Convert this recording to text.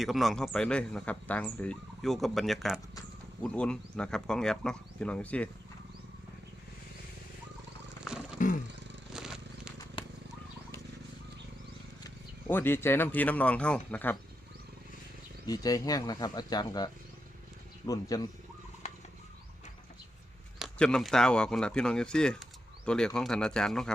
กับน้องเข้าไปเลยนะครับต่างได้อยู่กับบรรยากาศอุ่นๆนะครับของแอดเนาะพี่น้อง FC โอ้ดีใจน้ำพีน้ำนองเฮานะครับ ดีใจแห้งนะครับ อาจารย์ก็ รุ่นจน น้ำตาออกคนละพี่น้อง FC ตัวเลขของท่านอาจารย์เนาะครับ